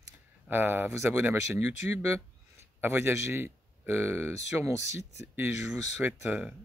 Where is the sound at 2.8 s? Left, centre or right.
Right.